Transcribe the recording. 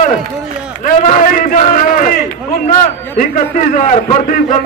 ले भाई 31,000 प्रदीप।